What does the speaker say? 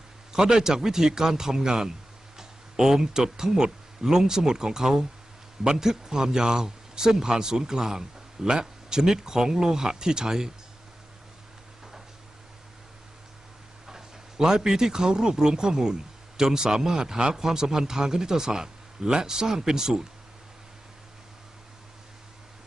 เขาได้จากวิธีการทำงาน โอมจดทั้งหมดลงสมุดของเขา บันทึกความยาว เส้นผ่านศูนย์กลาง และชนิดของโลหะที่ใช้ หลายปีที่เขารวบรวมข้อมูล จนสามารถหาความสัมพันธ์ทางคณิตศาสตร์ และสร้างเป็นสูตร